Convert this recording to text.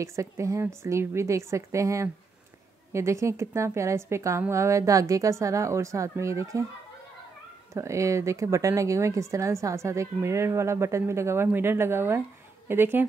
देख सकते हैं, स्लीव भी देख सकते हैं। ये देखें कितना प्यारा इस पे काम हुआ हुआ है धागे का सारा। और साथ में ये देखें तो ये देखें बटन लगे हुए हैं किस तरह, साथ साथ एक मिरर वाला बटन भी लगा हुआ है, मिरर लगा हुआ है। ये देखें।